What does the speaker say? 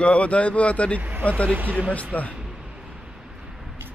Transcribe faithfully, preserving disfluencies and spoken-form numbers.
川をだいぶ渡り、渡りきりました。